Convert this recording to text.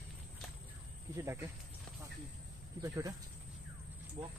কিসের ডাকে? কি পাখি ওটা? বক।